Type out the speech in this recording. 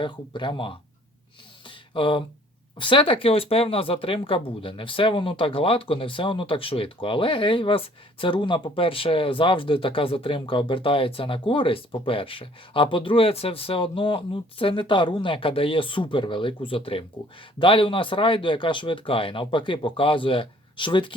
Пряма. Все-таки ось певна затримка буде. Не все воно так гладко, не все воно так швидко. Але Ейвас, це руна, по-перше, завжди така затримка обертається на користь, по-перше. А по-друге, це все одно, ну, це не та руна, яка дає супервелику затримку. Далі у нас Райдо, яка швидка і навпаки показує швидкі.